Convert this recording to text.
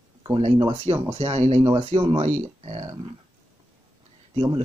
Con la innovación. O sea, en la innovación no hay, digámoslo.